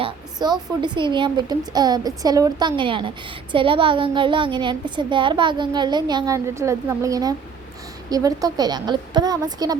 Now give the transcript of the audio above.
So food save ചെയ്യാൻ പറ്റും. ചിലയിടത്ത് അങ്ങനെയാണ്, ചില ഭാഗങ്ങളിലും അങ്ങനെയാണ്. പക്ഷെ വേറെ ഭാഗങ്ങളിൽ ഞാൻ കണ്ടിട്ടുള്ളത് നമ്മളിങ്ങനെ ഇവിടുത്തൊക്കെ ഞങ്ങളിപ്പോൾ താമസിക്കുന്ന.